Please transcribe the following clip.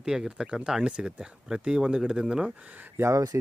ರೀತಿಯಾಗಿರ್ತಕ್ಕಂಥ ಹಣ್ಣು ಸಿಗುತ್ತೆ. ಪ್ರತಿ ಒಂದು ಗಿಡದಿಂದನೂ ಯಾವ್ಯಾವ.